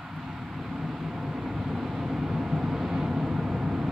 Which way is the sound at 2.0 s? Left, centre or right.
Centre.